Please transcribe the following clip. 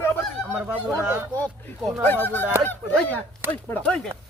আমার বাবুরা, সোনা বাবুরা। এই বেটা।